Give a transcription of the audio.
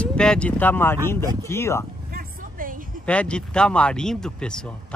Pé de tamarindo aqui, ó. Pé de tamarindo, pessoal.